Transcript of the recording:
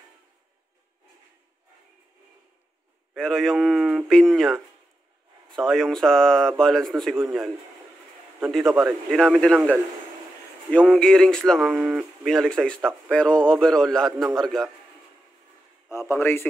Pero yung pin niya, saka yung sa balance ng sigunyal, nandito pa rin. Hindi namin tinanggal. Yung gearings lang ang binalik sa stock. Pero overall, lahat ng karga, pang racing.